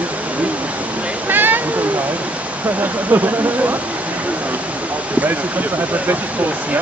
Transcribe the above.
Weil du kannst halt tatsächlich posten, ja?